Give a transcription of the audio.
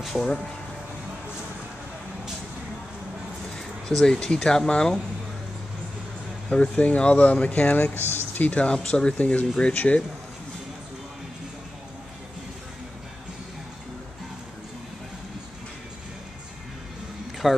For it. This is a T-top model. Everything, all the mechanics, T-tops, everything is in great shape. Car